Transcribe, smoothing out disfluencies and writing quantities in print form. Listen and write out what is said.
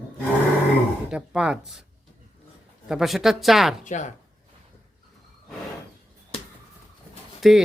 এটা 5, তারপর সেটা 4, 4, 3।